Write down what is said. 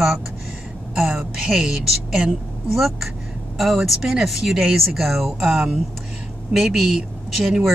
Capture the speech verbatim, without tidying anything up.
Uh, page and look. Oh, it's been a few days ago, um, maybe January.